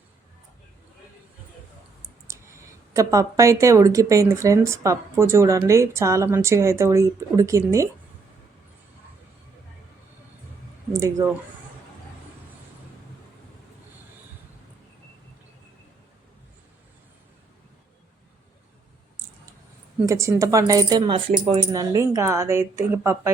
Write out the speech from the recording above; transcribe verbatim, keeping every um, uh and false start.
ఇంకా పప్పు అయితే ఉడికిపోయింది ఫ్రెండ్స్. పప్పు చూడండి చాలా మంచిగా అయితే ఉడికి ఉడికింది. ఇదిగో ఇంకా చింతపండు అయితే మసిలిపోయిందండి. ఇంకా అదైతే ఇంకా పప్పు.